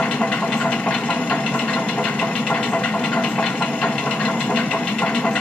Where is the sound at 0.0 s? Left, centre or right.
Left.